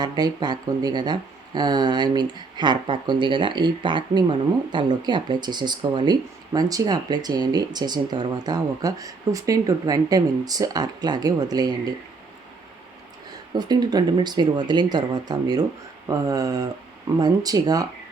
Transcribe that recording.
Die pack ఉంది కదా, I mean hair pack ఉంది కదా, ఈ ప్యాక్ని మనము తలలోకి అప్లై చేసేసుకోవాలి. మంచిగా అప్లై చేయండి. చేసిన తర్వాత ఒక 15 to 20 minutes అట్లాగే వదిలేయండి. 15 to 20 minutes మీరు వదిలిన తర్వాత మీరు మంచిగా.